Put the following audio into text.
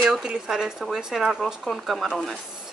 Voy a utilizar esto, voy a hacer arroz con camarones.